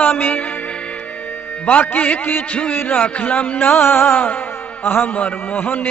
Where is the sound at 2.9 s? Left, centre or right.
Left.